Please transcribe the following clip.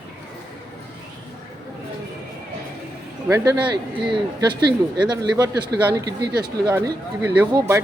వెంటనే ఈ టెస్టింగ్లు ఏంటంటే లివర్ టెస్టులు కానీ కిడ్నీ టెస్టులు కానీ ఇవి లేవు బయట.